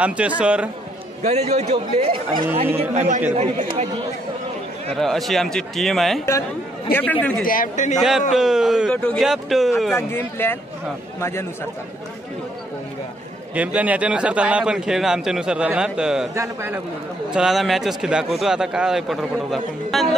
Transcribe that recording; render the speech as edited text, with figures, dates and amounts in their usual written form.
आमचे सर गणेश भाऊ चोपले. आणि अनिकेत भाऊ. तर अशी आमची टीम आहे. Captain. Captain, captain. Game plan माझ्यानुसार चालू. गेम प्लॅन याच्यानुसार चालणार, पण खेळ आमच्यानुसार चालणार. तर झालं पाहायला लागलो. चला, आता मॅचेस दाखवतो. आता काय पटर पटर दाखवू.